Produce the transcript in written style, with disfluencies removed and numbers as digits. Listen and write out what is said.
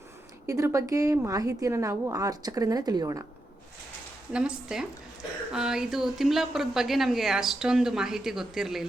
ಇದ್ರ ಬಗ್ಗೆ ಮಾಹಿತಿಯನ್ನು ನಾವು ಆ ಅರ್ಚಕರಿಂದಲೇ ತಿಳಿಯೋಣ. ನಮಸ್ತೆ. ಇದು ತಿಮ್ಲಾಪುರದ ಬಗ್ಗೆ ನಮಗೆ ಅಷ್ಟೊಂದು ಮಾಹಿತಿ ಗೊತ್ತಿರಲಿಲ್ಲ.